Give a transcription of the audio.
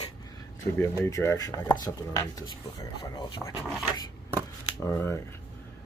Could be a major action. I got something underneath this book. I gotta find out it's my tweezers. All right.